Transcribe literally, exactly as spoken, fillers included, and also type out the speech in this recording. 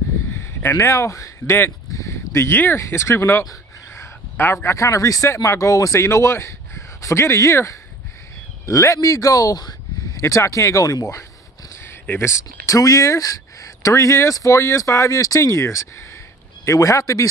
And now that the year is creeping up, I, I kinda reset my goal and say, you know what? Forget a year. Let me go until I can't go anymore. If it's two years, three years, four years, five years, ten years, it would have to be